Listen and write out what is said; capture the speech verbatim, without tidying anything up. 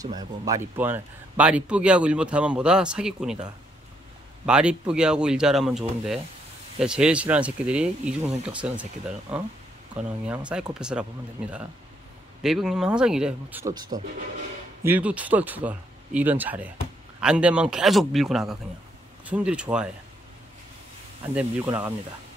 말고 말 이쁘하네. 말 이쁘게 하고 일 못하면 뭐다? 사기꾼이다. 말 이쁘게 하고 일 잘하면 좋은데 내가 제일 싫어하는 새끼들이 이중성격 쓰는 새끼들. 어? 그거는 그냥 사이코패스라 보면 됩니다. 내병님은 항상 이래. 뭐 투덜투덜. 일도 투덜투덜. 일은 잘해. 안 되면 계속 밀고 나가 그냥. 손님들이 좋아해. 안 되면 밀고 나갑니다.